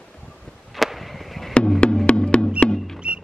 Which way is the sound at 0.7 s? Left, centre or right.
Centre.